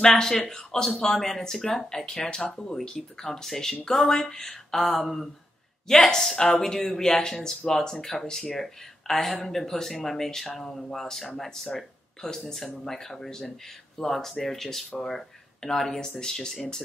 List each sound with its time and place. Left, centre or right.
0.0 s speech: centre